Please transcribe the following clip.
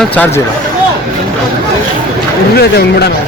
Charge ಇಲ್ಲ. ಬಂದ್ಬಿಡೋಣ.